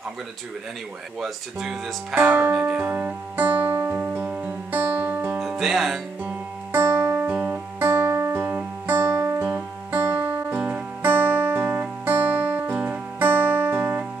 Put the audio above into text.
I'm going to do it anyway, was to do this pattern again. And then